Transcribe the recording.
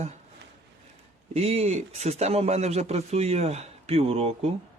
І система в мене вже працює півроку.